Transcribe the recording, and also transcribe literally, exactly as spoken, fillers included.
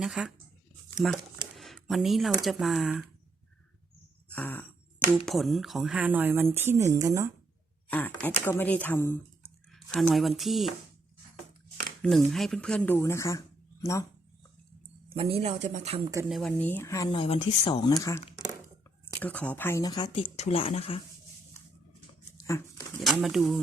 นะคะ มา วันนี้เราจะมา ดูผลของฮานอยวันที่หนึ่งกันเนาะ อ่ะแอดก็ไม่ได้ทำ ฮานอยวันที่ หนึ่งให้เพื่อนๆดูนะคะเนาะ วันนี้เราจะมาทำกันในวันนี้ฮานอยวันที่สองนะคะ ก็ขออภัยนะคะ ติดธุระนะคะ อ่ะเดี๋ยวเรามาดู